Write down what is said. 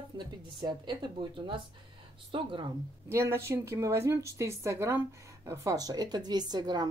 На 50. Это будет у нас 100 грамм. Для начинки мы возьмем 400 грамм фарша. Это 200 грамм.